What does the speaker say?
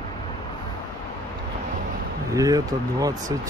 И это 20.